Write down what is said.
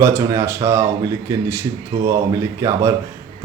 নির্বাচনে আসা, আওয়ামী লীগকে নিষিদ্ধ, আওয়ামী লীগকে আবার।